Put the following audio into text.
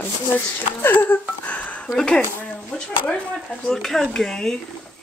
That's true. Okay. Which one? Where's my Pepsi? Look how gay.